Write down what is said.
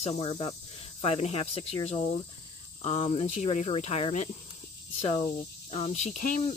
Somewhere about 5.5, 6 years old, and she's ready for retirement. So she came.